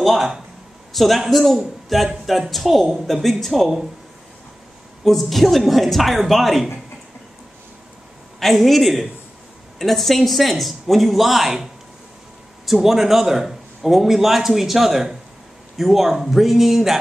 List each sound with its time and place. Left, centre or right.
0.0 s a sound: centre
0.9 s speech: centre
5.0 s speech: centre
8.4 s a man's voice: centre